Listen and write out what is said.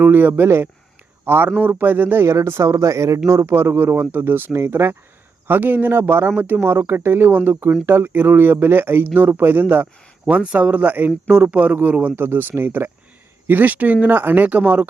ಈರುಳ್ಳಿಯ ಬೆಲೆ 600 ರೂಪಾಯಿದಿಂದ 2200 ರೂಪಾಯಿವರೆಗೂ ಇರುವಂಥದ್ದು ಸ್ನೇಹಿತರೆ. ಹಾಗೆ ಇಂದಿನ ಬಾರಾಮತಿ ಮಾರುಕಟ್ಟೆಯಲ್ಲಿ ಒಂದು ಕ್ವಿಂಟಲ್ ಈರುಳ್ಳಿಯ ಬೆಲೆ 500 ರೂಪಾಯಿದಿಂದ 1800 ರೂಪಾಯಿವರೆಗೂ ಇರುವಂಥದ್ದು ಸ್ನೇಹಿತರೆ. ಇದಿಷ್ಟು ಇಂದಿನ ಅನೇಕ ಮಾರುಕಟ್ಟೆ.